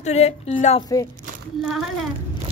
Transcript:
तुझे लाफे। लाल है।